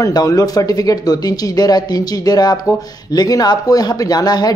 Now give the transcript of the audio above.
Download certificate, 2-3 चीज़ दे रहा है, 3 चीज़ दे रहा है आपको, लेकिन आपको यहाँ पे जाना है।